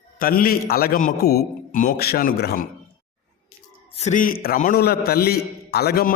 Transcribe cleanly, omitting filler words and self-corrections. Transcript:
తల్లి అలగమ్మకు మోక్షానుగ్రహం. శ్రీ రమణుల తల్లి అలగమ్మ.